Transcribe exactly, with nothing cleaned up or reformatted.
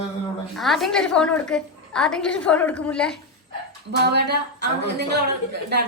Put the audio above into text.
ആരെങ്കിലും ഒരു ഫോൺ കൊടുക്ക്, ആരെങ്കിലും ഒരു ഫോൺ കൊടുക്കുമില്ലേ? ബാവേട്ടാ, നിങ്ങളവിടെ.